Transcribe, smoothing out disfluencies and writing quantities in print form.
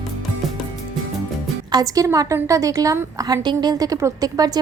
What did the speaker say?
আজকের মাটনটা দেখলাম হান্টিংডেল থেকে প্রত্যেকবার যে